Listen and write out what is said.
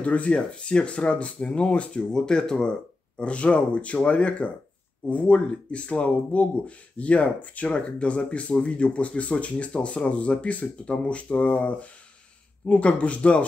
Друзья, всех с радостной новостью. Вот этого ржавого человека уволили, и слава богу. Я вчера, когда записывал видео после Сочи, не стал сразу записывать, потому что, ну, как бы ждал,